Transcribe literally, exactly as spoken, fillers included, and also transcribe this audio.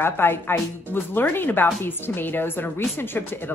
I, I was learning about these tomatoes on a recent trip to Italy.